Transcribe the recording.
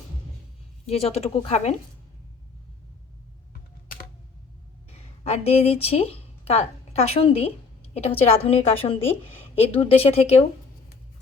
যে যতটুকু খাবেন। আর দিয়ে দিচ্ছি কাসুন্দি, এটা হচ্ছে রাঁধুনির কাসুন্দি। এই দূর দেশে থেকেও।